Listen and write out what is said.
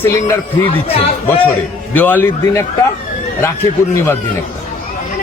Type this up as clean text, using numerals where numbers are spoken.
Cylinder free দিচ্ছেন বছরে, দেওয়ালির দিন একটা, রাখি পূর্ণিমার দিন একটা।